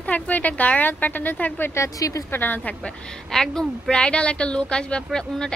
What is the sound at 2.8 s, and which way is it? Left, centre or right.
A woman's voice, centre.